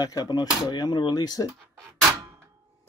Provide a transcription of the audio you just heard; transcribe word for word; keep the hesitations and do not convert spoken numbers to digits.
Back up and I'll show you. I'm gonna release it.